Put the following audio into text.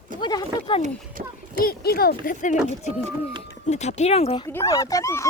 보자 핫도판이. 이거 없었으면 지금. 근데 다 필요한 거야. 그리고 어차피.